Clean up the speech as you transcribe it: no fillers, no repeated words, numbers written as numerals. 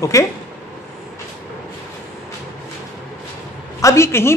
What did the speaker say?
okay, अब ये कहीं